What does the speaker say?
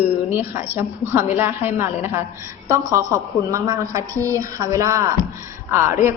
นี่ค่ะแชมพูฮาเวล่าให้มาเลยนะคะ ต้องขอขอบคุณมากๆนะคะที่ฮาเวล่า เรียก